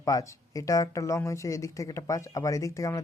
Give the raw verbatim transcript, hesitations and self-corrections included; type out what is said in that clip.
পাঁচ, এটা একটা লং হয়েছে, এদিক থেকে একটা পাঁচ, আবার এদিক থেকে আমরা।